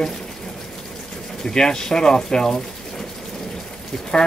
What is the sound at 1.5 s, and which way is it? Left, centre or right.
Speech, centre.